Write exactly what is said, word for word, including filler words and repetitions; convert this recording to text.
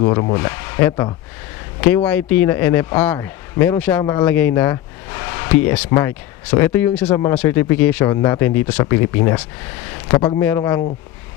Muna. Eto, K Y T na N F R. Meron siyang nakalagay na P S Mark. So ito yung isa sa mga certification natin dito sa Pilipinas. Kapag meron kang